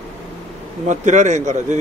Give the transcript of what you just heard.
待ってられへんから出て。